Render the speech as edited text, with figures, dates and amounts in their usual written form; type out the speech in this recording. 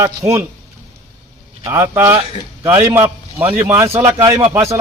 खून आता काळीमा म्हणजे माणसाला काळीमा फासाला.